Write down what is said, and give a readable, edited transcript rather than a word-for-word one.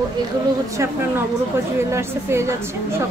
এগুলো হচ্ছে আপনার নবরূপা জুয়েলার্সে পেয়ে যাচ্ছেন। সব।